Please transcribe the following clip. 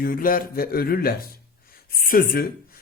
Büyürler ve ölürler sözü.